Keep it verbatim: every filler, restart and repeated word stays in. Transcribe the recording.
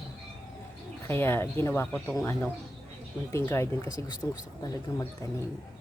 Kaya ginawa ko tong ano, munting garden kasi gustong gusto ko talagang magtanim.